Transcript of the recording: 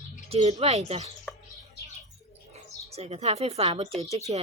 จืดไวจ้ะ ใส่กระทะไฟฟ้าบ่จืดจักเทื่อ